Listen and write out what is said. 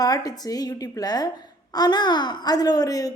காட்டுச்சு யூடியூப்பில். ஆனால் அதில் ஒரு.